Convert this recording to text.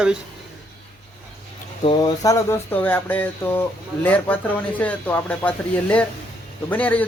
તો ચાલો દોસ્તો, હવે આપણે તો લેર પાથરવાની છે, તો આપણે પાથરીએ લેર. તો બન્યા રહેજો.